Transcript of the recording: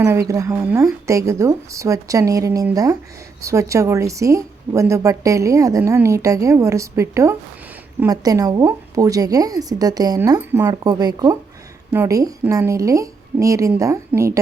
ವಿಗ್ರಹವನ್ನು ತೆಗೆದು ಸ್ವಚ್ಛ ನೀರಿನಿಂದ ಸ್ವಚ್ಛಗೊಳಿಸಿ ಒಂದು ಬಟ್ಟೆಯಲ್ಲಿ ಅದನ್ನು ನೀಟಾಗಿ ಒರೆಸ್ಬಿಟ್ಟು ಮತ್ತೆ ನಾವು ಪೂಜೆಗೆ ಸಿದ್ಧತೆಯನ್ನು ಮಾಡ್ಕೋಬೇಕು. ನೋಡಿ, ನಾನಿಲ್ಲಿ ನೀರಿಂದ ನೀಟಾಗಿ.